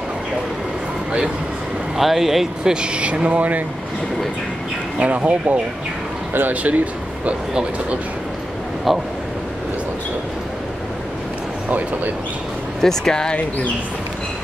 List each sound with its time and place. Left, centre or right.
2.0 s speech: centre; by 3.6 s right
4.9 s speech: right
8.9 s speech: centre
12.8 s speech: centre